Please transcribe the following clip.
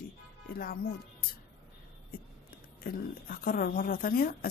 العمود هكرر مرة تانية.